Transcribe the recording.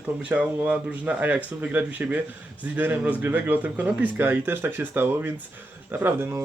To musiała drużyna Ajaxu wygrać u siebie z liderem rozgrywek Lotem Konopiska i też tak się stało, więc naprawdę no,